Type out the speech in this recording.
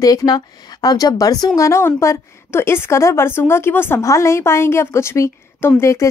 देखना, अब जब बरसूंगा ना उन पर तो इस कदर बरसूंगा कि वो संभाल नहीं पाएंगे अब कुछ भी, तुम देखते।